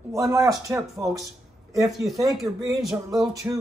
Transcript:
One last tip, folks. If you think your beans are a little too